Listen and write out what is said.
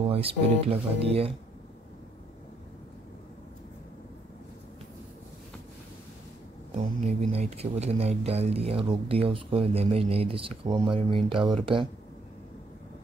Ice spirit लगा दिया। तो हमने भी नाइट के बदले नाइट डाल दिया, रोक दिया उसको, डैमेज नहीं दे सका वो हमारे मेन टावर पे।